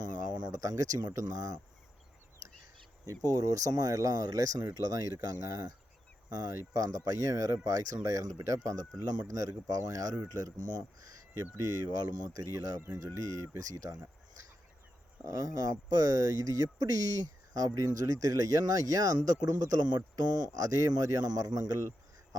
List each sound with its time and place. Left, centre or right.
0.0 s speech: right
3.2 s speech: right
6.8 s speech: right
9.5 s speech: right
13.0 s speech: right
15.2 s speech: right
20.1 s speech: right